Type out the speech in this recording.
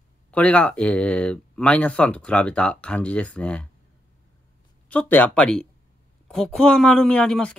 これが、マイナスワンと比べた感じですね。ちょっとやっぱり、ここは丸みありますけ